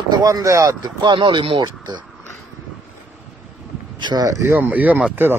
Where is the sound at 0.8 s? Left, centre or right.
Right.